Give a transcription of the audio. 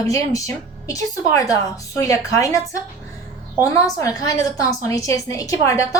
Yapabilirmişim. 2 su bardağı suyla kaynatıp ondan sonra kaynadıktan sonra içerisine 2 bardak da